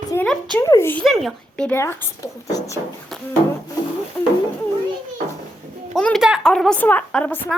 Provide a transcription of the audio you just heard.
Zeynep çünkü yüzemiyor. Bebek süt olduğu için. Onun bir tane arabası var. Arabasını.